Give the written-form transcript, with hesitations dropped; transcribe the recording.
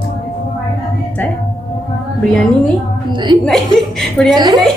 चाय? बिरयानी नहीं? नहीं। नहीं, बिरयानी नहीं।